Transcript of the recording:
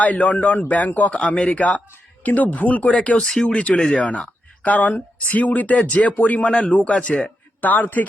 London, Bangkok, America, কিন্তু ভুল করে কেউ সিউড়ি চলে যেও না, কারণ সিউড়িতে যে পরিমাণে লোক আছে তার থেকে।